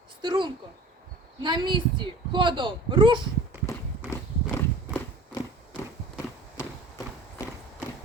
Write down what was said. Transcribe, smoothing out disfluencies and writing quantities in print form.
Струнко. На місці. Ходом. Руш!